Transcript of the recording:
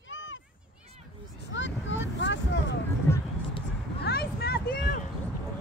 Yes! Good, good hustle. Nice, Matthew.